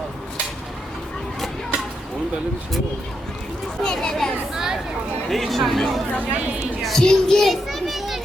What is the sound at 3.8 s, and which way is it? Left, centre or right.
Child singing, centre.